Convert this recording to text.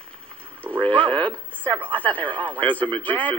Red. Whoa, several. I thought they were all one. As a magician.